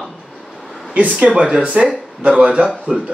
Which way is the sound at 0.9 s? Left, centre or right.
Right.